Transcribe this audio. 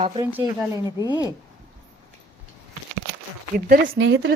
కాపురం చేయగలేనిది. ఇద్దరు స్నేహితులు.